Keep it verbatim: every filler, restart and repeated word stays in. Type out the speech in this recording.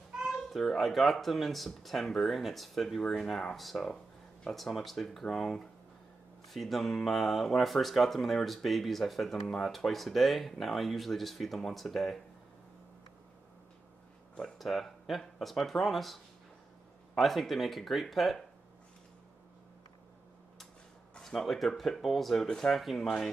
They're, I got them in September and it's February now, so that's how much they've grown. Feed them, uh, when I first got them and they were just babies, I fed them uh, twice a day. Now I usually just feed them once a day. But uh, yeah, that's my piranhas. I think they make a great pet. It's not like they're pit bulls out attacking my